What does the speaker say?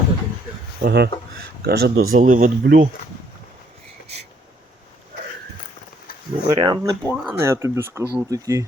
Ага. Каже, залив AdBlue. Ну, варіант непоганий, я тобі скажу такий.